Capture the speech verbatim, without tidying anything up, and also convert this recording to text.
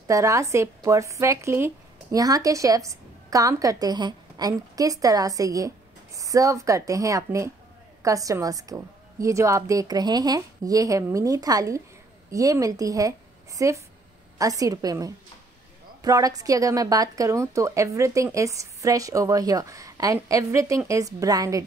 तरह से परफेक्टली यहाँ के शेफ्स काम करते हैं एंड किस तरह से ये सर्व करते हैं अपने कस्टमर्स को। ये जो आप देख रहे हैं ये है मिनी थाली, ये मिलती है सिर्फ अस्सी रुपये में। प्रोडक्ट्स की अगर मैं बात करूं तो everything is fresh over here and everything is branded.